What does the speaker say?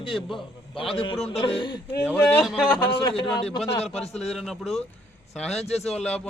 బాధ ఎప్పుడు ఉంటుంది? ఎవరికైనా మనకి మనుషులకు ఎటువంటి ఇబ్బందికర పరిస్థితులు ఎదురైనప్పుడు సహాయం చేసే వాళ్ళు లేకపోతే.